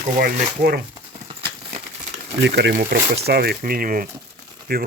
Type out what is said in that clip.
Ковальний корм. Лікар йому прописав як мінімум.